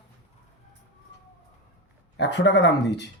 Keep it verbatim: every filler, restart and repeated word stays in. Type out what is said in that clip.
একশো টাকা দাম দিয়েছি।